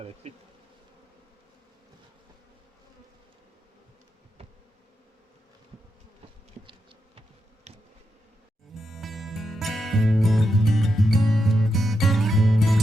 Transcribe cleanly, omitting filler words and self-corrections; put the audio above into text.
(no speech)